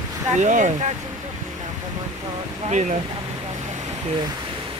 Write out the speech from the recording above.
Dacă e întoarcem tot bine acum. Bine. Ok.